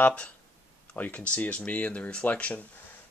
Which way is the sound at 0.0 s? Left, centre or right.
Left.